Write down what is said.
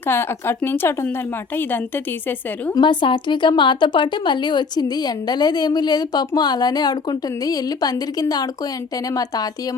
అటు నుంచి అటు ఉందన్నమాట. ఇదంతా తీసేశారు. మా సాత్విక మాతో పాటు మళ్ళీ వచ్చింది. ఎండ లేదు ఏమీ లేదు, పాపం అలానే ఆడుకుంటుంది. వెళ్ళి పందిరి కింద ఆడుకో అంటేనే మా తాతయ్య.